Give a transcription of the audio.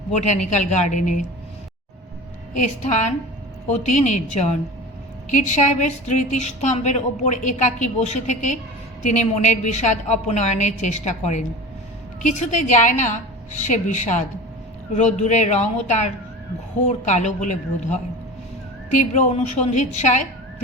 Botanical গার্ডেনে। এ স্থান অতি নির্জন। কিট সাহেবের স্মৃতিস্তম্ভের ওপর একাকী বসে থেকে তিনি মনের বিষাদ অপনয়নের চেষ্টা করেন। কিছুতে যায় না সে বিষাদ। রোদ্দুরের রঙও তার ঘোর কালো বলে বোধ হয়। তীব্র অনুসন্ধিৎসায়।